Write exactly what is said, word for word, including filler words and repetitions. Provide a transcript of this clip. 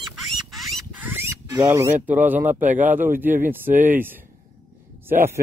Galo Venturosa na pegada, hoje dia vinte e seis. Isso é a